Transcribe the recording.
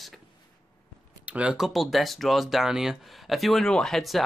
We have a couple desk drawers down here. If you're wondering what headset